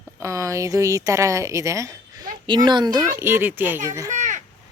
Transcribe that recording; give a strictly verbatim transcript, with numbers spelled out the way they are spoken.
ಇದು ಈ ಥರ ಇದೆ, ಇನ್ನೊಂದು ಈ ರೀತಿಯಾಗಿದೆ.